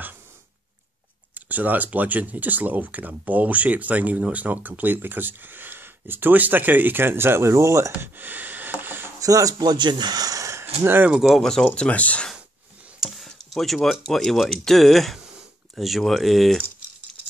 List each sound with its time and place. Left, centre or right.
1.3 s speech: right
8.2 s a sound: right
9.2 s speech: right
10.1 s a sound: right
10.6 s speech: right
11.1 s speech: centre
11.3 s speech: centre; by 12.3 s left
13.4 s speech: centre